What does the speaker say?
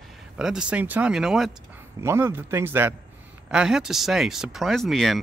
But at the same time, you know what? One of the things that I have to say surprised me and